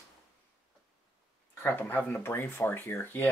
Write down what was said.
Crap, I'm having a brain fart here. Yeah,